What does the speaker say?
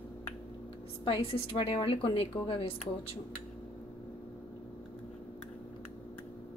Spice ఇష్టపడే వాళ్ళు కొన్ని ఎక్కువగా వేసుకోవచ్చు.